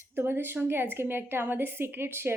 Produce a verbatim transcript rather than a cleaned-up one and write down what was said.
তোমাদের সঙ্গে আজকে আমি একটা আমাদের সিক্রেট শেয়ার।